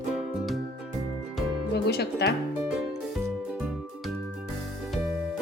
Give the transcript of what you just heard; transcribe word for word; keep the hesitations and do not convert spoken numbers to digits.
बघू शकता.